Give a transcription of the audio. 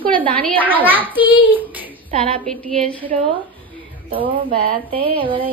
করে দাঁড়িয়ে তারাপীঠ গিয়েছিল তো বেড়াতে। এবারে।